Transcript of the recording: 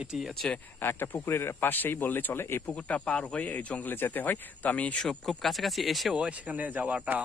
এটি হচ্ছে একটা পুকুরের পাশেই বললে চলে। এই পুকুরটা পার হয়ে এই জঙ্গলে যেতে হয়। তো আমি খুব কাছাকাছি এসেও সেখানে যাওয়াটা।